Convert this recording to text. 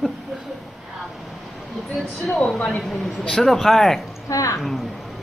你这个吃的我帮你拍进去。吃的拍。拍啊。嗯。